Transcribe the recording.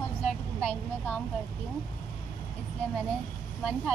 Blood bank में काम करती हूँ, इसलिए मैंने मन था।